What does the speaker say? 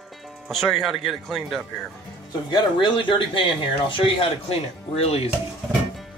I'll show you how to get it cleaned up here. So we've got a really dirty pan here, and I'll show you how to clean it real easy.